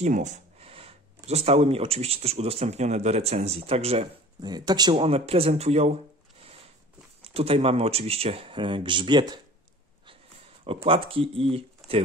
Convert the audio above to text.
Kimow. Zostały mi oczywiście też udostępnione do recenzji. Także tak się one prezentują. Tutaj mamy oczywiście grzbiet okładki i tył.